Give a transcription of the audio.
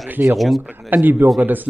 Erklärung an die Bürger des